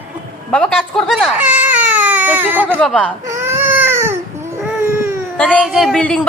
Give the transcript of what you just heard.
বাবা কাজ করবে না তো কি করবে বাবা? তাহলে এই যে বিল্ডিং।